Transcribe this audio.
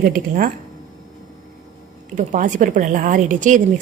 கட்டிக்கலாம். இப்போ பாசிப்பருப்பு நல்லா ஆறிடுச்சு. இதை.